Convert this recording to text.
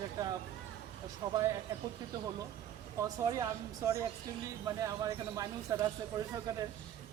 একটা সবাই একত্রিত হলো। Sorry, I sorry extremely, মানে আমার এখানে মাইনুল স্যার আছে পরিসরকারের।